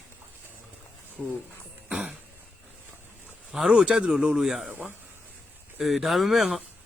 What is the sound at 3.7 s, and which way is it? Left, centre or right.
A man's voice, centre.